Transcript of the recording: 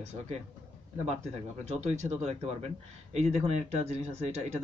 ওকে, এটা বাড়তে থাকবে, আপনার যত ইচ্ছা তত রাখতে পারবেন। এই যে দেখুন একটা জিনিস আছে, এটা।